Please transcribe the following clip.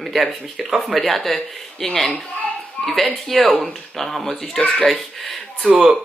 Mit der habe ich mich getroffen, weil die hatte irgendein Event hier und dann haben wir sich das gleich zur